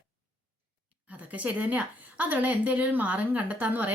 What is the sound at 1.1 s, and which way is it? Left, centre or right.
Speech, centre.